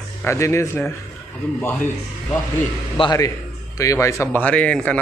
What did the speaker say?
Adınız ne? Adım Bahri. Bahri. Bahri. तो ये भाई साहब बाहरी हैं, इनका नाम।